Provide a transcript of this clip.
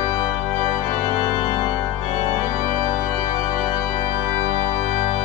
(no speech)